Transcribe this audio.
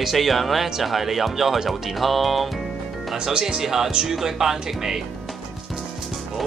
第四樣呢，就係你飲咗佢就會健康。嗱，首先試下朱古力班戟味。好。